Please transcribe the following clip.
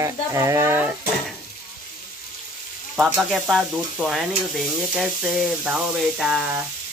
पापा के पास दूध तो है नहीं, तो देंगे कैसे बताओ बेटा।